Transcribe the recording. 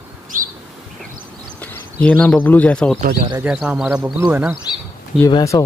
ये ना बबलू जैसा होता जा रहा है, जैसा हमारा बबलू है ना ये वैसा।